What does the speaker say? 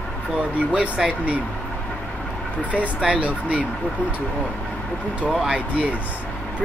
For the website name, preferred style of name, open to all, open to all ideas.